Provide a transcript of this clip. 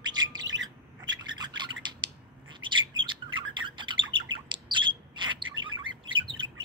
(no speech)